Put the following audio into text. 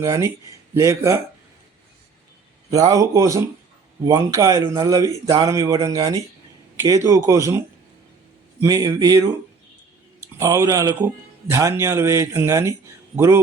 కానీ, లేక రాహు కోసం వంకాయలు నల్లవి దానం ఇవ్వడం కానీ, కేతువు కోసం వీరు పావురాలకు ధాన్యాలు వేయటం కానీ, గురువు.